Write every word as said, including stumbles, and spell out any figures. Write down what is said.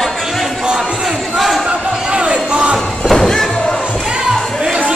Innen, Bart. Innen, Bart.